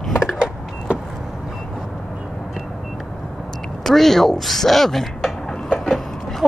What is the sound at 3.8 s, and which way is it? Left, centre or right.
Speech, centre.